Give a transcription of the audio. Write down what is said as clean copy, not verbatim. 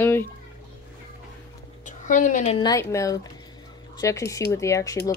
Let me turn them into night mode so you actually see what they actually look.